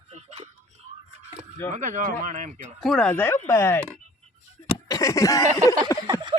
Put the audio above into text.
મગજ વાળો માણસ એમ કહેવાય. ખૂણા જાય હો ભાઈ.